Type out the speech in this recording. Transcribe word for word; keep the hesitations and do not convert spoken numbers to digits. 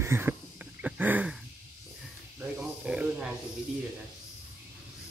Đây có một số đơn hàng chuẩn bị đi rồi này.